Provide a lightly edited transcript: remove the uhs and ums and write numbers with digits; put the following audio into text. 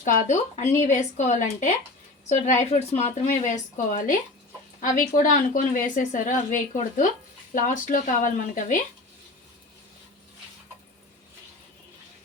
కాదు అన్నీ వేసుకోవాలంటే. So dry fruits మాత్రమే వేసుకోవాలి. అవి కూడా అనుకొని వేసేసారు, అవి వేయకూడదు, లాస్ట్లో కావాలి మనకు అవి.